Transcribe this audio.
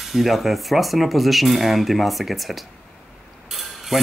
He does a thrust in opposition and the master gets hit. When